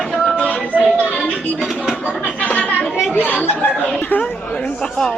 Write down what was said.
Walang.